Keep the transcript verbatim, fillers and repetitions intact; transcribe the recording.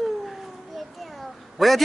别掉。我要。